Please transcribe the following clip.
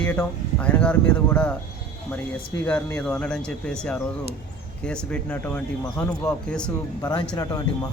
చేయటం, ఆయన గారి మీద కూడా మరి ఎస్పీ గారిని ఏదో అనడని చెప్పేసి ఆ రోజు కేసు పెట్టినటువంటి కేసు భరాయించినటువంటి.